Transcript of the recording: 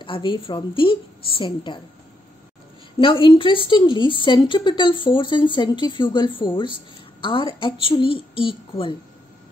Away from the center. Now interestingly, centripetal force and centrifugal force are actually equal.